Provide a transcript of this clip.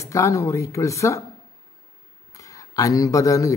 Than or equals 50 എന്ന്.